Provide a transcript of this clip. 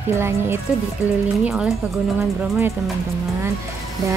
Villanya itu dikelilingi oleh pegunungan Bromo ya teman-teman.